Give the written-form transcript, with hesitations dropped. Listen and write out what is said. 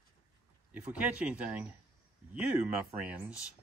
If we catch anything, you, my friends,